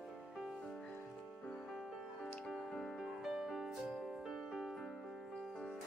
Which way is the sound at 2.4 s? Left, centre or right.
Centre.